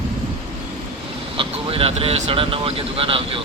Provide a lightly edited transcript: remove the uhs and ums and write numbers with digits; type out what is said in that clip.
અક્કુભાઈ, રાત્રે 9:30 વાગે દુકાન આવજો.